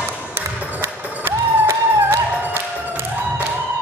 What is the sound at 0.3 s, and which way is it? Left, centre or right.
Music, right.